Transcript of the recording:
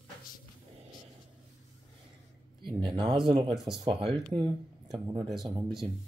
In der Nase noch etwas verhalten. Kein Wunder, der ist auch noch ein bisschen.